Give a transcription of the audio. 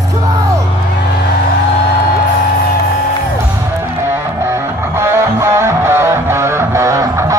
Come on!